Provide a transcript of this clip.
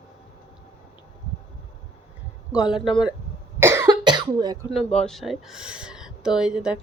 গলাটা আমার এখনও বসায়। তো এই যে দেখ।